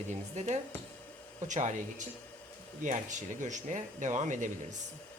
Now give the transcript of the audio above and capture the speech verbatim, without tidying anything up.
Dediğimizde de o çağrıya geçip diğer kişiyle görüşmeye devam edebiliriz.